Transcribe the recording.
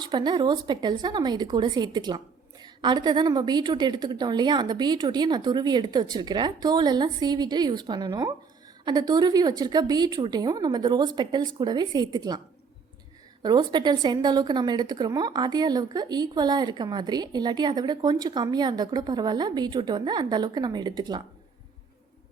பண்ண ரோஸ் பெட்டல்ஸை நம்ம இது கூட சேர்த்துக்கலாம். அடுத்ததாக நம்ம பீட்ரூட் எடுத்துக்கிட்டோம் இல்லையா, அந்த பீட்ரூட்டையும் நான் துருவி எடுத்து வச்சுருக்கிறேன். தோலெல்லாம் சீவிட்டு யூஸ் பண்ணணும். அந்த துருவி வச்சுருக்க பீட்ரூட்டையும் நம்ம இந்த ரோஸ் பெட்டல்ஸ் கூடவே சேர்த்துக்கலாம். ரோஸ் பெட்டல்ஸ் எந்த அளவுக்கு நம்ம எடுத்துக்கிறோமோ அதே அளவுக்கு ஈக்குவலாக இருக்க மாதிரி, இல்லாட்டி அதை விட கொஞ்சம் கம்மியாக இருந்தால் கூட பரவாயில்ல, பீட்ரூட் வந்து அந்த அளவுக்கு நம்ம எடுத்துக்கலாம்.